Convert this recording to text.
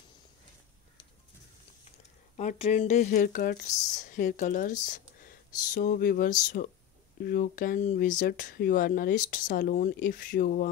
Are trendy haircuts, hair colors. So viewers, you can visit your nearest salon if you want.